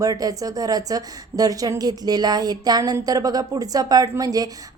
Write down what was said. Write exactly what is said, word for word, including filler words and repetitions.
उंबरठ्याचं घराचं दर्शन घेतलेलं आहे. त्यानंतर बघा पुढचा पार्ट म्हणजे.